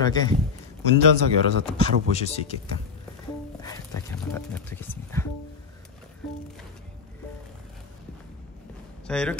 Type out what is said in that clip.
운전석 열어서 또 바로 보실 수 있게끔 이렇게 한번 놔두겠습니다. 자, 이렇게.